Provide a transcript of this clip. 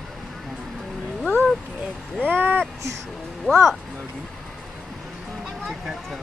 Look at that truck. Logan.